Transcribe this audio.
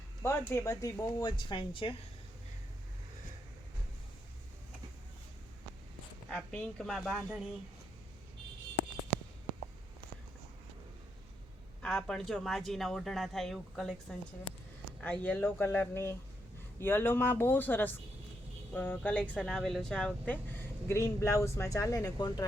બધી બધી બહુ જ ફાઇન છે. આ પિંકમાં બાંધણી. આ પણ જો માજીના ઓઢણા થાય એવું કલેક્શન છે. આ યલો કલરની, યલોમાં બહુ સરસ કલેક્શન આવેલું છે આ વખતે. ગ્રીન બ્લાઉઝમાં ચાલે ને કોન્ટ્રાસ્ટ.